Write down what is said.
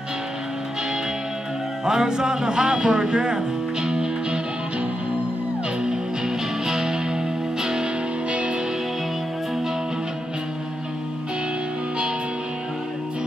I was on the hopper again.